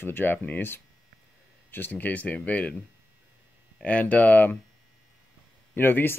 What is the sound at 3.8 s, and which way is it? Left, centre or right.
Speech, left.